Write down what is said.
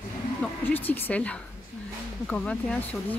Non, juste XL. Donc en 21 sur 18.